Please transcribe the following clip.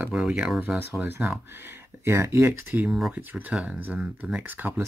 Where we get our reverse holos now. Yeah, EX Team Rocket's Returns, and the next couple of